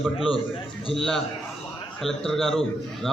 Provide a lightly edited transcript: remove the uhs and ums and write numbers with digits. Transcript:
జిల్లా కలెక్టర్ గారు.